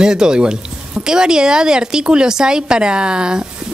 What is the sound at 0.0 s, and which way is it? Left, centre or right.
Speech, centre.